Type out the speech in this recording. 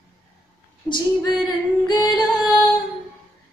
जीव रंगला.